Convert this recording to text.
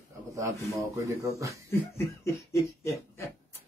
Abatara moko-inĩ.